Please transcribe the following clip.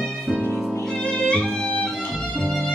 (no speech)